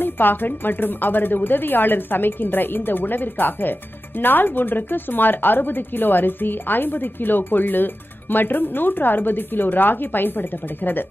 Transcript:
பாகன் மற்றும் அவரது உதவியாளர் சமைக்கின்ற இந்த உணவிற்காக நாள் ஒன்றுக்கு சுமார் 60 கிலோ அரிசி, 50 கிலோ கொள்ளு மற்றும் 160 கிலோ ராகி பயன்படுத்தப்படுகிறது.